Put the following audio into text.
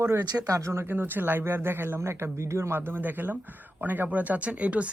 রয়েছে, তার জন্য কিন্তু হচ্ছে লাইভে আর দেখাইলাম না, একটা ভিডিওর মাধ্যমে দেখালাম। অনেক আপুরা চাচ্ছেন, এটাও।